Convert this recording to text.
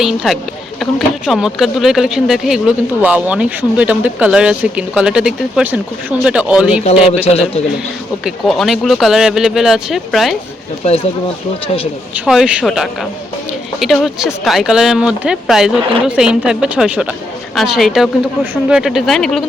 Same থাকবে। এখন কিছু চমৎকার দুলের কালেকশন দেখে, এগুলো কিন্তু ওয়াও, অনেক সুন্দর। এটার মধ্যে কালার আছে কিন্তু, কালারটা দেখতে পারছেন, খুব সুন্দর একটা অলিভ টাইপের কালার। ওকে, অনেকগুলো কালার অ্যাভেলেবেল আছে। প্রাইস? প্রাইস থাকবে মাত্র 600 টাকা। 600 টাকা। এটা হচ্ছে স্কাই কালারের মধ্যে, প্রাইসও কিন্তু সেম থাকবে 600 টাকা। আচ্ছা, এটাও কিন্তু খুব সুন্দর একটা ডিজাইন। এগুলো কিন্তু।